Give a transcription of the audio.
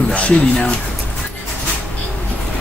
Shitty now.